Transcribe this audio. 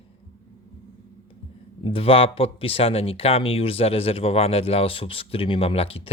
Dwa podpisane nickami, już zarezerwowane dla osób, z którymi mam lucky.